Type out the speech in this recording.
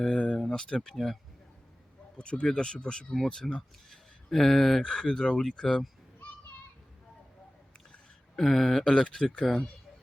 Następnie potrzebuję dalszej Waszej pomocy na hydraulikę, elektrykę.